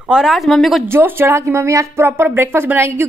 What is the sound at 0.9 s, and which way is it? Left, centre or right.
A woman's voice, right.